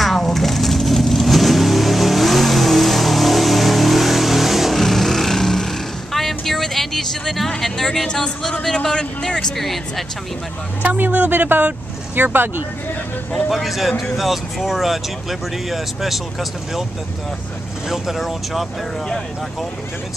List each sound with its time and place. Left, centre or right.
0.0 s vehicle: centre
9.6 s speech: centre
10.8 s speech: right
13.5 s speech: centre
17.8 s speech: centre